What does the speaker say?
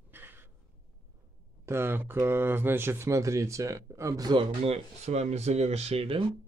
Так, значит, смотрите, обзор мы с вами завершили.